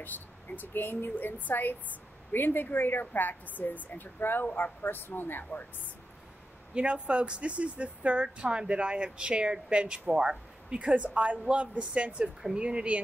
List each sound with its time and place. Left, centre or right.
0.6 s a woman's voice: left
6.7 s speech: right